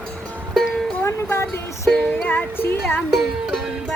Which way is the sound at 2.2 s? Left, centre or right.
Left.